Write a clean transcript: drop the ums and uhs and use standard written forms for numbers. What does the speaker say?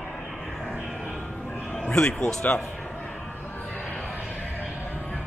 Really cool stuff.